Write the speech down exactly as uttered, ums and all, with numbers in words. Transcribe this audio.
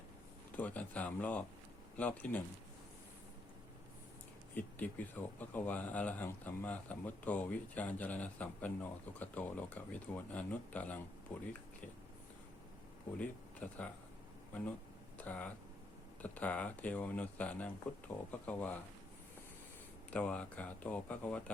สวดกันสามรอบ รอบที่หนึ่ง อิติปิโสภควาอะระหังสัมมาสัมพุทโธวิชาจรณสัมปันโนสุคโตโลกวิทูลอนุตตรังปุริเข ปุริสสะ มนุสสาตถาเทวมนุสสานังพุทโธภควา ตวากขาโตภควตา